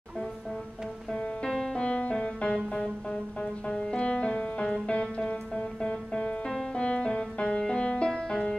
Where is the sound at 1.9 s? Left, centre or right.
Left.